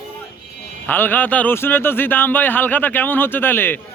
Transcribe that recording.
হালখাতা রসুনের তো যে দাম ভাই, হালখাতা কেমন হচ্ছে তাহলে?